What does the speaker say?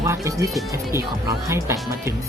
ว่า S20 FE ของเราให้แบตมาถึง